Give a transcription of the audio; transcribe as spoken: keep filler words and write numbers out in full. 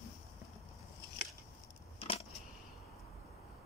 (no speech)